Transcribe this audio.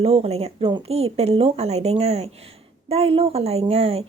โรคอะไรเงี้ย容易เป็นโรคอะไรได้ง่าย ได้โรคอะไรง่าย。